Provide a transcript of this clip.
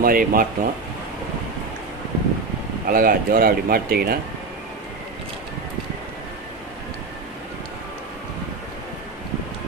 மாதிரி மாட்டணும். அழகாக ஜோராக அப்படி மாட்டிங்கன்னா.